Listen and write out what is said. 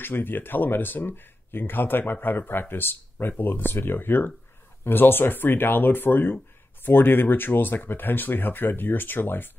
Via telemedicine, you can contact my private practice right below this video here. And there's also a free download for you, 4 daily rituals that could potentially help you add years to your life.